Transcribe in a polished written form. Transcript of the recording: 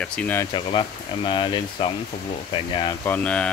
Xin chào các bác, em lên sóng phục vụ cả nhà con.